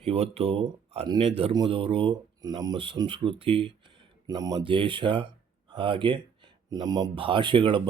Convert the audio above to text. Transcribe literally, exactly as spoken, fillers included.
ಇವತ್ತು ಅನ್ಯ ಧರ್ಮದವರು ನಮ್ಮ ಸಂಸ್ಕೃತಿ, ನಮ್ಮ ದೇಶ, ಹಾಗೆ ನಮ್ಮ ಭಾಷೆಗಳ.